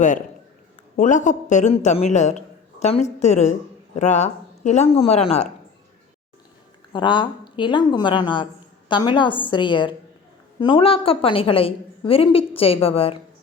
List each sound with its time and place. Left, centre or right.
0.9 s a woman's voice: left
6.9 s a woman's voice: centre